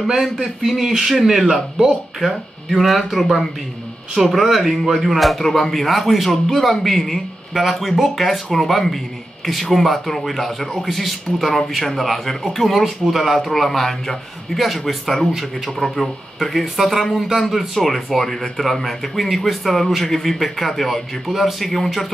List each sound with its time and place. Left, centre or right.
0.7 s speech: centre